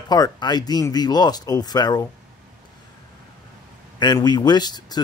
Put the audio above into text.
Part, I deem thee lost, O Pharaoh. And we wished to